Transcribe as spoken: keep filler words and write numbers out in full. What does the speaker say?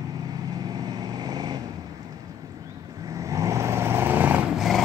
(no speech)